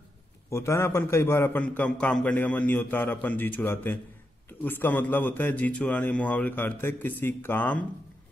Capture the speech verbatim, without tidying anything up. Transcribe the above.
होता है ना, अपन कई बार अपन कम काम करने का मन नहीं होता और अपन जी चुराते हैं, तो उसका मतलब होता है जी चुराने मुहावरे का अर्थ है किसी काम।